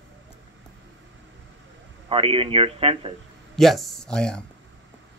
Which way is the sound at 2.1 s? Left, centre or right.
Right.